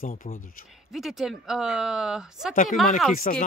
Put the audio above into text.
Proodriću. Vidite, sad te Tako ima nekih mahalske.